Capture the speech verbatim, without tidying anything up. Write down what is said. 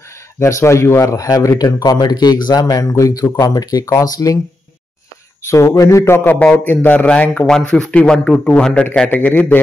That's why you are have written COMEDK exam and going through COMEDK counseling. So when we talk about in the rank one fifty-one to two hundred category, there